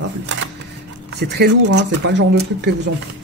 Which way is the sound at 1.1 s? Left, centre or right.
Right.